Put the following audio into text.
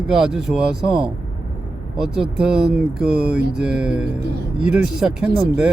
아주 좋아서 어쨌든 그 이제 일을 시작했는데.